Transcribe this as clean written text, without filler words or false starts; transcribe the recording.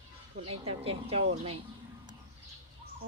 ខ្លួនឯងត្រូវចេះចូលនេះ។